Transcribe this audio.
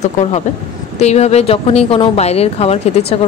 হবে। তো এইভাবে যখনই কোনো বাইরের খাবার খেতে ইচ্ছা করবে।